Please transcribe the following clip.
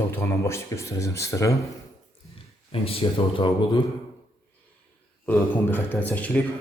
Otağından başlayıb göstərəcəm sizlərə. Ən kiçik yataq otağı budur. Burada da kombi xətləri çəkilib.